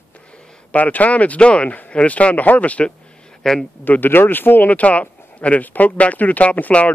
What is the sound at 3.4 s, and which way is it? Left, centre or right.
Speech, centre.